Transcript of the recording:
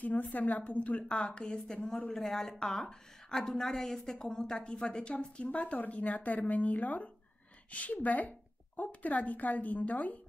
Ținusem la punctul A că este numărul real A, adunarea este comutativă, deci am schimbat ordinea termenilor, și B, 8 radical din 2.